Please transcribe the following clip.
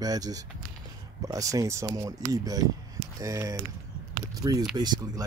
Badges, but I seen some on eBay, and the 3 is basically like